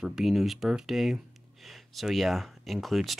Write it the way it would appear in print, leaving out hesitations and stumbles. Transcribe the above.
For Binu's birthday. So yeah, includes